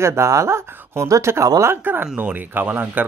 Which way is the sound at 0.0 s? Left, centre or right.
Right.